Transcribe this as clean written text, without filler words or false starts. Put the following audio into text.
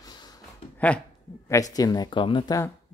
Ха, гостиная комната.